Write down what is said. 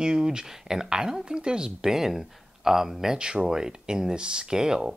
Huge, and I don't think there's been a Metroid in this scale.